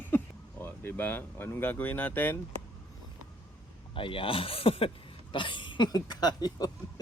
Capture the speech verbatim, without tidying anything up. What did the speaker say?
O, di ba? Anong gagawin natin? Ayan. Tayo magkayod.